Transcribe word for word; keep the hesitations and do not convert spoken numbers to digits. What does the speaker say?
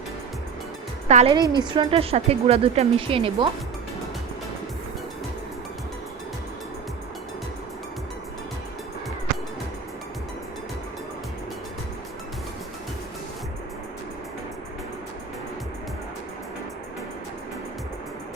তালের এই মিশ্রণটার সাথে গুঁড়া দুধটা মিশিয়ে নেব।